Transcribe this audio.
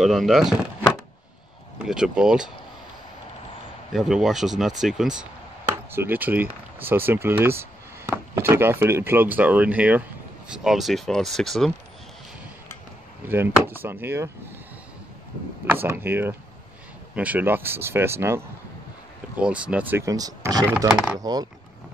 On that, you get your bolt, you have your washers in that sequence. So literally, that's how simple it is. You take off your little plugs that are in here, obviously for all six of them. You then put this on here, this on here, make sure your locks is facing out, the bolts in that sequence, shove it down to the hole.